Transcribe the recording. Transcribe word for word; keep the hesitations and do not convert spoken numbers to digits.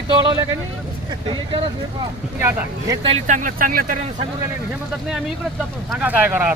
इथं अडवल्या का नाही ते याच्यावरच हे पहा. म्हणजे आता हे चालेल, चांगलं चांगल्या तऱ्हेने सांगून राहिले आणि हे म्हणतात नाही, आम्ही इकडेच जातो. सांगा काय करा.